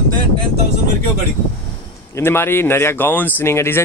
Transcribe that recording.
10,000 வரைக்கும் கிடைக்கும். இந்த மாதிரி நிறைய கவுன்ஸ் நீங்கள் டிசைன்.